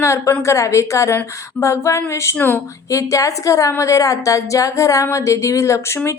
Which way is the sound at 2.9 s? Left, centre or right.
Left.